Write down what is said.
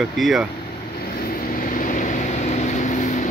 Aqui, ó.